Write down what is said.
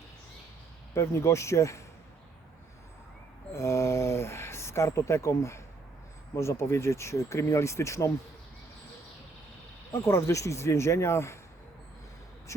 Pewni goście z kartoteką, można powiedzieć, kryminalistyczną. Akurat wyszli z więzienia.